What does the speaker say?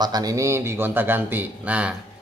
Pakan ini digonta-ganti. Nah,